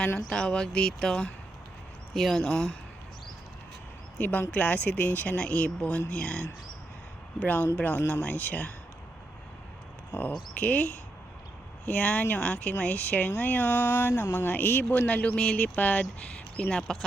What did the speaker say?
Anong tawag dito? Yun, oh. Ibang klase din siya na ibon. Yan. Brown brown naman siya. Okay. Yan yung aking mai-share ngayon. Ang mga ibon na lumilipad. Pinapaka